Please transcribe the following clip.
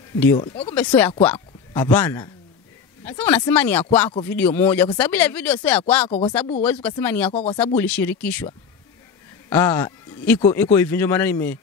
Ndio. Kwa kumbe sio ya kwako. Hapana. Sasa unasema ni ya kwako video moja, kwa sababu ile video sio ya kwako, kwa sababu huwezi ukasema ni ya kwako kwa sababu ulishirikishwa. Ah, iko hivi, ndio maana.